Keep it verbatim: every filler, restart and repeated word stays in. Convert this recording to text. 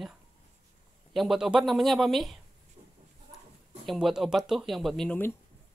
Yang buat obat namanya apa, Mi? Yang buat obat tuh, yang buat minumin.